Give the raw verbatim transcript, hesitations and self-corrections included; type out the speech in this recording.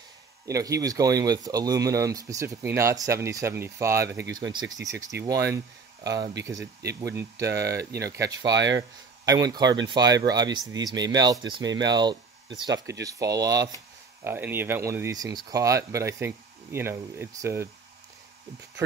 You know, he was going with aluminum, specifically not seventy seventy-five. I think he was going sixty sixty-one uh, because it, it wouldn't, uh, you know, catch fire. I went carbon fiber. Obviously, these may melt, this may melt. This stuff could just fall off uh, in the event one of these things caught. But I think, you know, it's a pretty